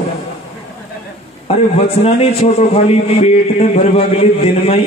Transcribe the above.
अरे वचना नहीं छोटो, खाली पेट में भरवा के लिए दिन में।